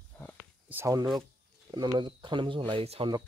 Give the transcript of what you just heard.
Sound rok nono khana muchung lai sound rok.